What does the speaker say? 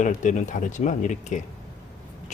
할 때는 다르지만 이렇게.